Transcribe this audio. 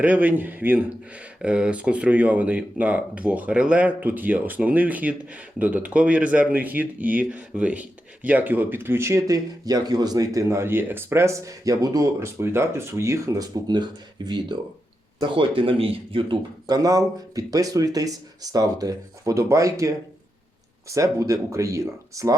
Гривень. Він сконструйований на двох реле. Тут є основний вхід, додатковий резервний вхід і вихід. Як його підключити, як його знайти на AliExpress, я буду розповідати в своїх наступних відео. Заходьте на мій YouTube канал, підписуйтесь, ставте вподобайки. Все буде Україна! Слава!